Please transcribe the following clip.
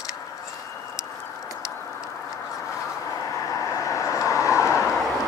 (no speech)